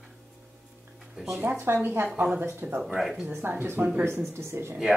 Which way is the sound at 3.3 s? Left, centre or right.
Right.